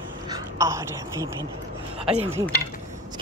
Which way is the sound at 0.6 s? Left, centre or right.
Centre.